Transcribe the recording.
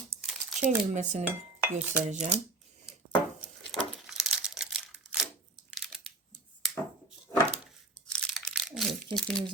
Çevirmesini göstereceğim. Evet, kekimizi.